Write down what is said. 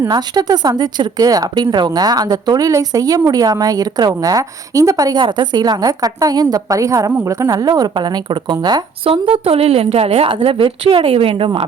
நஷ்டத்தை சந்திச்சிருக்கு அப்படின்றவங்க, அந்த தொழிலை செய்ய முடியாம இருக்கிறவங்க இந்த பரிகாரத்தை செய்யலாங்க. கட்டாயம் இந்த பரிகாரம் உங்களுக்கு நல்ல ஒரு பலனை கொடுக்குங்க. சொந்த தொழில் என்றாலே அதுல வெற்றி அடைய வேண்டும்.